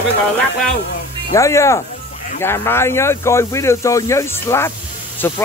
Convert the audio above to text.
Phải ngồi lát đâu. Nhớ nha. Ngày mai nhớ coi video tôi, nhớ slap subscribe.